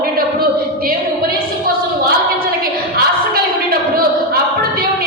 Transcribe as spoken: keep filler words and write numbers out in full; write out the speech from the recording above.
ఉండేటప్పుడు, దేవుని ఉపదేశం కోసం నువ్వు ఆలకించడానికి ఆశ కలిగి ఉండేటప్పుడు, అప్పుడు దేవుని.